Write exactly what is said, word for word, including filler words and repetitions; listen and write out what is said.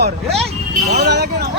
বড় দাদাকে।